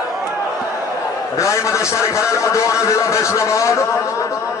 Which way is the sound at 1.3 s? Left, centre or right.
Left.